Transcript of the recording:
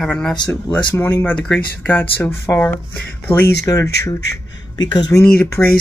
Having an absolute blessed morning by the grace of God so far. Please go to church because we need to praise.